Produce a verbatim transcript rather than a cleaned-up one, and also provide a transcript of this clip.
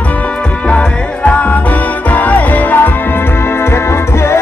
Micaela, Micaela, que tú tienes.